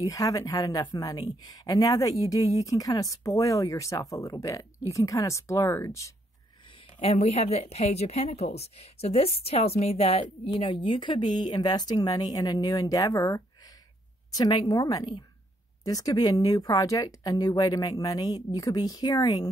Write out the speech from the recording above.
You haven't had enough money. And now that you do, you can kind of spoil yourself a little bit. You can kind of splurge. And we have the Page of Pentacles. So this tells me that, you know, you could be investing money in a new endeavor to make more money. This could be a new project, a new way to make money. You could be hearing